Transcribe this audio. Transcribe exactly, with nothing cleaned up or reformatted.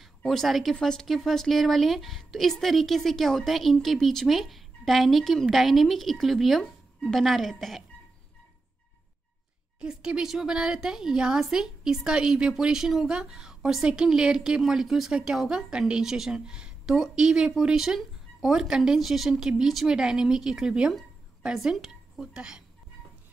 और सारे के फर्स्ट के फर्स्ट लेयर वाले हैं। तो इस तरीके से क्या होता है, इनके बीच में dynamic dynamic equilibrium बना रहता है। किसके बीच में बना रहता है? यहाँ से इसका इवेपोरेशन होगा और सेकंड लेयर के मॉलिक्यूल्स का क्या होगा? कंडेंसेशन। तो इवेपोरेशन और कंडेंसेशन के बीच में dynamic equilibrium present होता है।